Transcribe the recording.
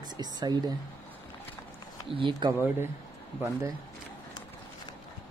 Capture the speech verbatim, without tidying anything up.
इस साइड है, ये कवर्ड है, बंद है।